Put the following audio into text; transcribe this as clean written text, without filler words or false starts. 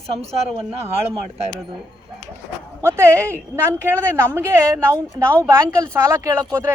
ಸಂಸಾರವನ್ನು ಹಾಳು ಮಾಡ್ತಾ ಇರೋದು. ಮತ್ತು ನಾನು ಕೇಳಿದೆ, ನಮಗೆ ನಾವು ಬ್ಯಾಂಕಲ್ಲಿ ಸಾಲ ಕೇಳೋಕ್ಕೋದ್ರೆ.